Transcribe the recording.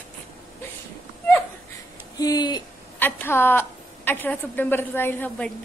ही आता 18 सप्टेंबरला हिचा बर्थडे.